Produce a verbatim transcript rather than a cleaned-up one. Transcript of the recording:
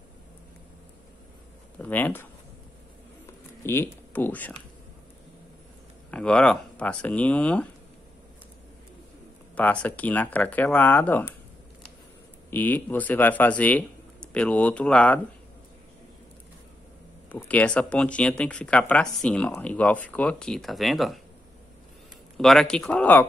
Tá vendo? E puxa. Agora, ó, passa nenhuma. Passa aqui na craquelada, ó. E você vai fazer pelo outro lado, porque essa pontinha tem que ficar pra cima, ó, igual ficou aqui, tá vendo, ó? Agora aqui coloca.